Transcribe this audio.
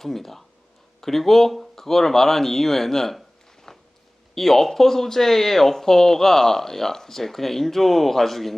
입니다. 그리고 그거를 말하는 이유에는 이 어퍼 소재의 어퍼가 이제 그냥 인조 가죽인데.